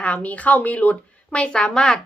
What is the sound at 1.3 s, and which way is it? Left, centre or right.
Speech, centre.